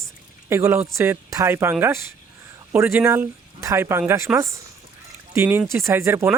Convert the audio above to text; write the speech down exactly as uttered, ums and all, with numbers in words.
এগুলো হচ্ছে থাই পাঙ্গাস, অরিজিনাল থাই পাঙ্গাস মাছ, তিন ইঞ্চি সাইজের পোনা।